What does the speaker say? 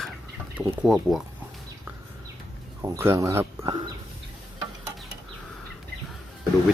ตรงขั้วบวก ของเครื่องนะครับ ไปดูวิ